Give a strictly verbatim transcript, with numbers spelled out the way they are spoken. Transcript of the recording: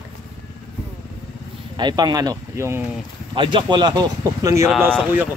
Ay pang ano, yung Ay, Jack, wala ako. Nanghirap lang sa kuya ko.